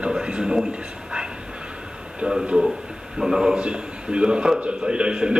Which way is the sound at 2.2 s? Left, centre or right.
Right.